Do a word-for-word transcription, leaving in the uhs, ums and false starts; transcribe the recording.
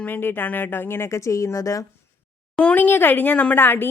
വേണ്ടിയിട്ടാണ് കേട്ടോ ഇങ്ങനെയൊക്കെ ചെയ്യുന്നത്. പ്രൂണിങ് കഴിഞ്ഞാൽ നമ്മുടെ അടി.